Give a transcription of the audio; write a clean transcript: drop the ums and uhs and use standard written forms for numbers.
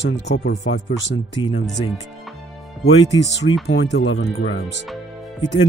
copper, 5% tin and zinc. Weight is 3.11 grams. It